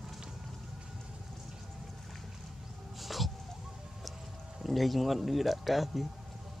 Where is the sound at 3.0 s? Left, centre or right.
Centre.